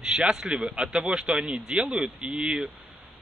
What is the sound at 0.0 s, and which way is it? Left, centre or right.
Speech, centre.